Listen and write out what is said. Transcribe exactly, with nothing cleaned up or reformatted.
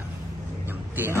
ខ្ញុំទាញ។